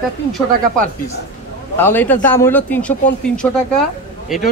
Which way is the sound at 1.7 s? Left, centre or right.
Centre.